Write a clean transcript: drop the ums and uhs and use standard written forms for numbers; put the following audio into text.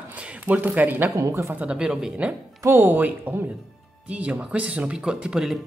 Molto carina, comunque fatta davvero bene. Poi, oh mio Dio, ma queste sono tipo delle